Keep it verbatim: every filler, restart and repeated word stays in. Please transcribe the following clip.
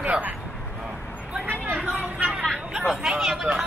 我看你们好看吧，我开店我。